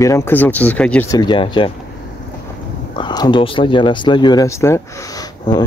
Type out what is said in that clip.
Bu ham qizil chiziqqa kiritilgan ekan. Do'stlar, kelasizlar, ko'rasizlar.